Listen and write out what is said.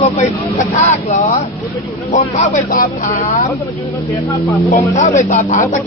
ไปกระชากเหรอ ผมเข้าไปสอบถาม ผมเข้าไปสอบถามตะ